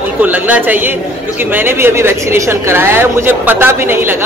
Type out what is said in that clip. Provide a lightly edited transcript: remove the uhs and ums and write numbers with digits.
उनको लगना चाहिए, क्योंकि मैंने भी अभी वैक्सीनेशन कराया है, मुझे पता भी नहीं लगा।